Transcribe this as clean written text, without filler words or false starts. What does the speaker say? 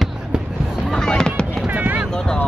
唔係側邊嗰度。